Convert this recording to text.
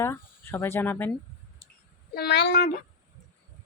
সবাই জানাবেন।